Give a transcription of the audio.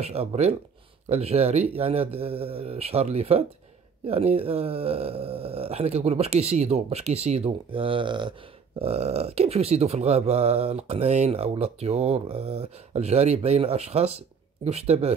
ابريل الجاري، يعني هذا الشهر اللي فات. يعني إحنا كنقولوا باش كيصيدوا كيمشيو يصيدوا في الغابة القنين أو الطيور الجاري بين أشخاص يشتبه.